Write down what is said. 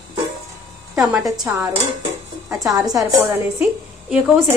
టమాటా చారు, ఆ చారు సరిపోదనేసి ఈ యొక్క ఉసిరి.